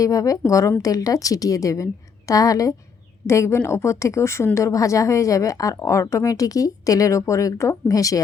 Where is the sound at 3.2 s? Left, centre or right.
Left.